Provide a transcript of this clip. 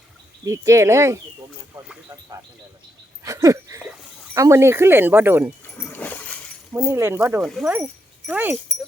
ดีเจเลย เอามื้อนี้คือเล่นบ่โดน มื้อนี้เล่นบ่โดน เฮ้ย เฮ้ย